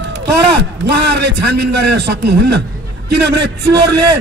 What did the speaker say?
तर उहाँहरूले छानबिन गरेर सक्नुहुन्न, किनभने चोरले।